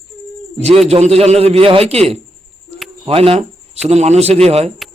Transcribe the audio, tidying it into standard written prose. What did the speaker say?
যে জন্তু জানোয়ারের বিয়ে হয় কি? হয় না, শুধু মানুষেরই হয়।